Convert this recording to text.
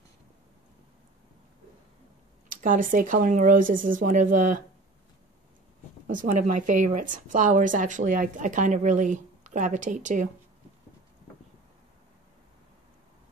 Gotta say, coloring roses is one of my favorites. Flowers, actually, I kind of really gravitate to.